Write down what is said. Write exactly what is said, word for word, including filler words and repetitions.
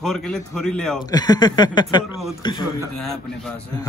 थोर के लिए थोड़ी ले आओ। थोर बहुत खुश हो गया। है अपने पास।